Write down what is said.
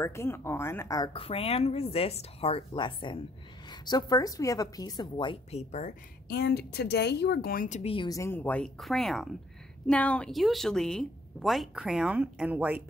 Working on our Crayon Resist Heart lesson. So first we have a piece of white paper, and today you are going to be using white crayon. Now, usually white crayon and white